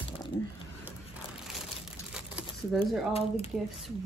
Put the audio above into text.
So those are all the gifts.